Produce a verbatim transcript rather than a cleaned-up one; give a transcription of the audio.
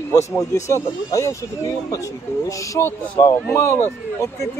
Восьмой десяток, а я все-таки ее подсчитываю. Что-то, Слава Богу. Мало, вот чуть.